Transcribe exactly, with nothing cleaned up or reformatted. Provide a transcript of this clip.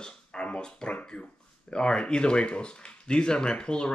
I must break you. All right, either way it goes. These are my polarized.